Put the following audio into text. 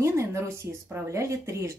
На Руси справляли трижды.